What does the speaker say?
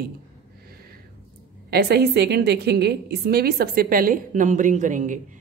ऐसा ही सेकंड देखेंगे, इसमें भी सबसे पहले नंबरिंग करेंगे।